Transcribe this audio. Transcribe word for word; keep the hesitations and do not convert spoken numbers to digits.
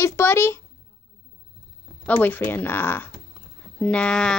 Buddy? I'll wait for you. Nah. Nah.